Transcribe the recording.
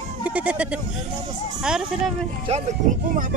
Ahora será. Chanta grupo.